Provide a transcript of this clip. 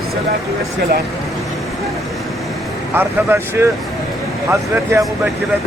Aleyhisselatü Vesselam arkadaşı Hazreti Ebu Bekir'e.